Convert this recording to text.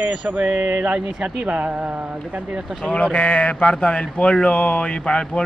Sobre la iniciativa de que han tenido estos Todo lo que parta del pueblo y para el pueblo.